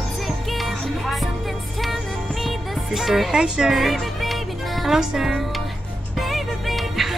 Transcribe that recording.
Si sir. Hi, sir. Hello, sir.